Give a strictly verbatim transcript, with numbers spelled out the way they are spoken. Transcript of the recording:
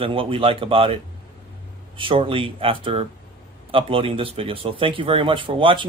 And what we like about it shortly after uploading this video. So thank you very much for watching.